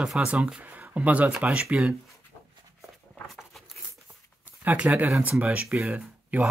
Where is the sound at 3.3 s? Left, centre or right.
Centre.